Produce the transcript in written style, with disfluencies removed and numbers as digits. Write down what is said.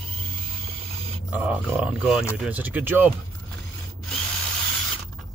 Oh, go on, go on, you're doing such a good job.